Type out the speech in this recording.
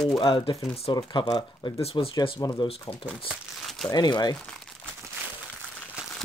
Different sort of cover. Like this was just one of those contents. But anyway.